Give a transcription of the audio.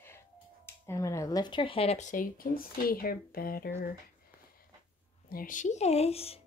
I'm going to lift her head up so you can see her better. There she is.